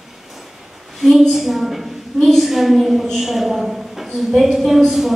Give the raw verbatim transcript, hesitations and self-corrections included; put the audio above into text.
Nic nam, nic nam nie potrzeba, zbytkiem.